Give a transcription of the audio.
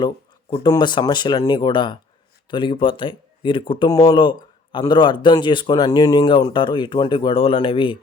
కుటుంబ సమస్యలన్నీ కూడా తొలగిపోతాయి. వీరి కుటుంబంలో అందరూ అర్థం చేసుకొని అన్యోన్యంగా ఉంటారు. ఎటువంటి గొడవలు అనేవి.